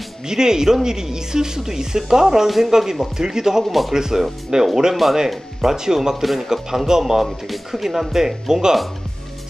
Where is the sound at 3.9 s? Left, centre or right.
Centre.